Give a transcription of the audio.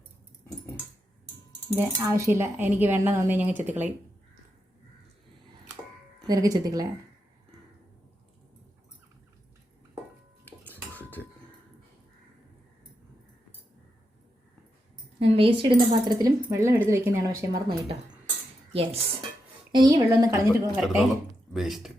ഇത് ആവശ്യമില്ല, എനിക്ക് വേണ്ടെന്ന് തോന്നി ഞങ്ങൾ ചെത്തിക്കളയും. നിനക്ക് ചെത്തിക്കളയാം. സൂക്ഷിച്ച്. ഞാൻ വേസ്റ്റ് ഇടുന്ന പാത്രത്തിലും വെള്ളം എടുത്ത് വെക്കുന്നതാണ്, പക്ഷേ മറന്നു കേട്ടോ. യെസ്, ഞാൻ ഈ വെള്ളം ഒന്ന് കളഞ്ഞിട്ട് വരട്ടെ. ഇത്രത്തോളം വേസ്റ്റ്.